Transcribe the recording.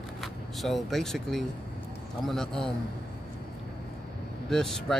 So basically, I'm gonna this right.